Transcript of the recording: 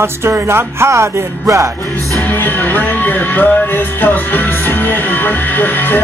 Monster and I'm hiding right. When you see me in the ring, your butt is toast. When you see me in the ring, your